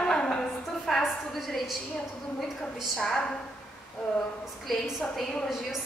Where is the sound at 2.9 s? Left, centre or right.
Centre.